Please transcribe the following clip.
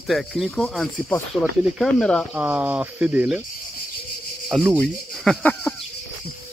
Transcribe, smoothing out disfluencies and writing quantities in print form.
Tecnico, anzi passo la telecamera a Fedele, a lui.